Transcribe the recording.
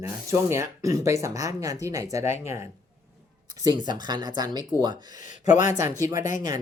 นะช่วงเนี้ย ไปสัมภาษณ์งานที่ไหนจะได้งาน สิ่งสำคัญอาจารย์ไม่กลัว เพราะว่าอาจารย์คิดว่าได้งาน